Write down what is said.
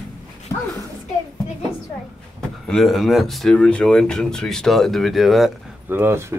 Oh, let's go through this way. And that's the original entrance we started the video at, the last video.